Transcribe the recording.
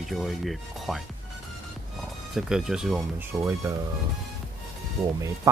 就会越快。哦，这个就是我们所谓的火媒棒。